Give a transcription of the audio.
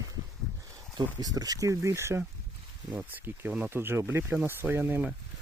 Тут і стручків більше. От скільки вона тут вже обліплена соя ними.